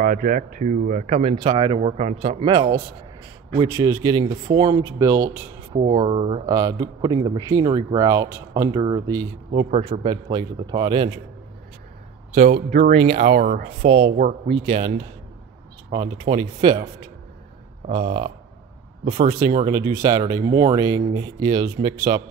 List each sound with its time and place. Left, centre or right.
0.0 s a man's voice: right
12.4 s speech: right
13.8 s speech: right
17.8 s speech: right